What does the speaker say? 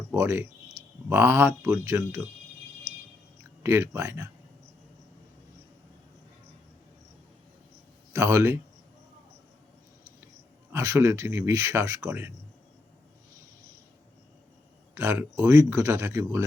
পরে বাঁ হাত পর্যন্ত টের পায় না। তাহলে আসলে তিনি বিশ্বাস করেন, তার অভিজ্ঞতা তাকে বলে।